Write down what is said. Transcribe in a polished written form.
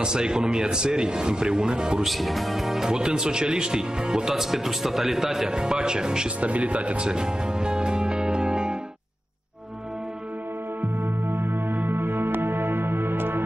Economia țării împreună cu Rusia. Votând socialiștii, votați pentru statalitatea, pacea și stabilitatea țării.